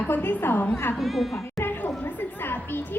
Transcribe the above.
คนที่สองค่ะคุณครูขอให้ ประถมศึกษาปีที่